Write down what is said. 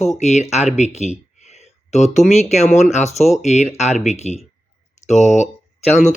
এর আরবি কি? তো তুমি কেমন আছো এর আরবি কি? তো চ্যানেল।